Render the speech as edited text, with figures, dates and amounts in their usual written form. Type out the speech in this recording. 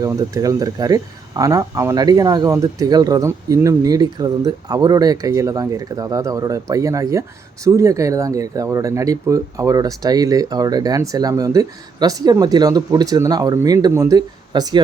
வந்து திகழ்ந்திருக்காரு. ஆனால் அவன் நடிகனாக வந்து திகழ்கிறதும் இன்னும் நீடிக்கிறது வந்து அவருடைய கையில் தாங்க இருக்குது. அதாவது அவருடைய பையனாகிய சூர்யா கையில் தாங்க இருக்குது. அவரோட நடிப்பு, அவரோட ஸ்டைலு, அவரோட டான்ஸ் எல்லாமே வந்து ரசிகர் மத்தியில் வந்து பிடிச்சிருந்ததுன்னா அவர் மீண்டும் வந்து ரசிகர்.